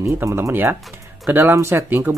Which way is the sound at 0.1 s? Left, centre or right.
Right.